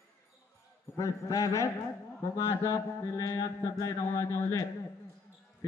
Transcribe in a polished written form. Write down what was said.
Number 7, pumasok, ni layup, sablay, nakuha niya ulit.